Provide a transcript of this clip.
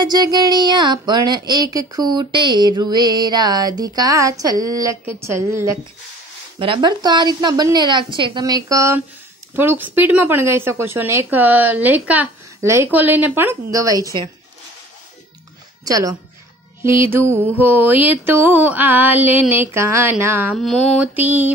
જગણિયા પણ એક ખૂટે રૂએ રાધિકા છલક છલક. બરાબર? તો આ રીતના બંને રાગ છે. તમે એક થોડુંક સ્પીડમાં પણ ગાઈ શકો છો અને એક લયકો લઈને પણ ગવાય છે. ચલો, લીધું હોય તો આલને કાના મોતી.